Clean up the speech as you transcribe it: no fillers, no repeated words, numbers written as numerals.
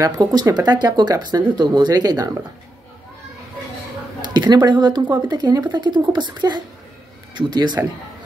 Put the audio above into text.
आपको कुछ नहीं पता कि आपको क्या पसंद है तो मोजरे के गाना बना। इतने बड़े होगा तुमको अभी तक ये नहीं पता कि तुमको पसंद क्या है, चूतिए साले।